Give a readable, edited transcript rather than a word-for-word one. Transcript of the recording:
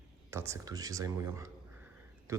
Tacy, którzy się zajmują.